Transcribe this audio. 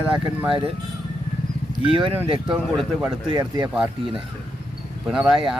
നേതാക്കന്മാർ ജീവനും രക്തവും കൊടുത്ത് പടുത്തുയർത്തിയ പാർട്ടീനെ പിണറായി.